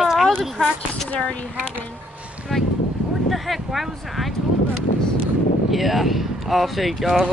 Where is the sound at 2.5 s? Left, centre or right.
Centre.